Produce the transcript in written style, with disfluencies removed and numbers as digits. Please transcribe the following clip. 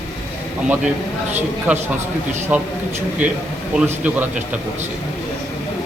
আমাদের শিক্ষা, সংস্কৃতি সব কিছুকে কলুষিত করার চেষ্টা করছে।